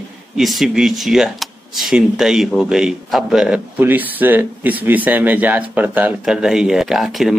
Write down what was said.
इसी बीच यह छिनतई हो गई। अब पुलिस इस विषय में जांच पड़ताल कर रही है कि आखिर।